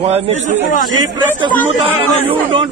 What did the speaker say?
She practice muta and you don't.